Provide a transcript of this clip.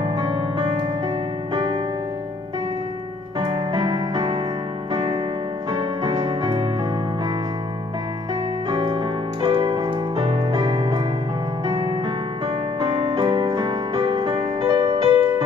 (no speech)